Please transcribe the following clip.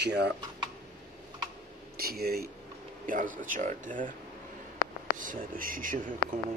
TA 1114 106 فکر کنم.